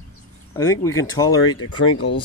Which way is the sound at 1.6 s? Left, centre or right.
Left.